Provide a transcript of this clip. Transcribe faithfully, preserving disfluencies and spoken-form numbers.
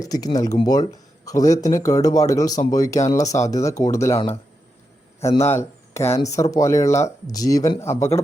വ്യക്തിക്ക് നൽകുമ്പോൾ ഹൃദയത്തിന് കേടുപാടുകൾ സംഭവിക്കാനുള്ള സാധ്യത കൂടുതലാണ്. എന്നാൽ ക്യാൻസർ പോലെയുള്ള ജീവൻ അപകട.